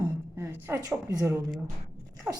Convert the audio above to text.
mu? Evet. Evet, çok güzel oluyor. Kaç